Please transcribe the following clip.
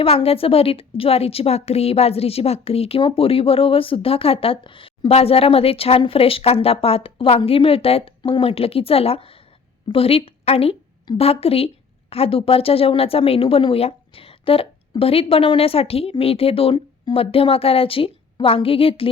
वांग्याचं भरीत ज्वारीची भाकरी, बाजरीची भाकरी किंवा पुरीबरोबर सुद्धा खातात. बाजारामध्ये छान फ्रेश कांदापात, वांगी मिळत आहेत. मग म्हटलं की चला भरीत आणि भाकरी हा दुपारच्या जेवणाचा मेनू बनवूया. तर भरीत बनवण्यासाठी मी इथे दोन मध्यम आकाराची वांगी घेतली.